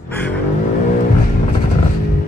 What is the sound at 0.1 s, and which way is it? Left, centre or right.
Vehicle, centre.